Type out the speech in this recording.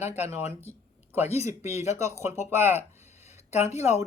ด้านการนอนกว่า 20 ปี แล้วก็ค้นพบว่าการที่เรา